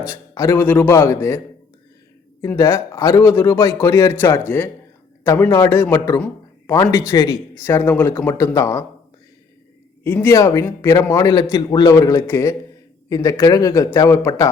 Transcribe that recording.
60 ரூபாய் ஆகுது. இந்த 60 ரூபாய் கொரியர் சார்ஜு தமிழ்நாடு மற்றும் பாண்டிச்சேரி சேர்ந்தவங்களுக்கு மட்டும்தான். இந்தியாவின் பிற மாநிலத்தில் உள்ளவர்களுக்கு இந்த கிழங்குகள் தேவைப்பட்டால்.